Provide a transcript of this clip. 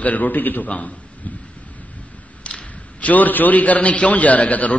करे, रोटी कितों खाऊं? चोर चोरी करने क्यों जा रहा है? कहता।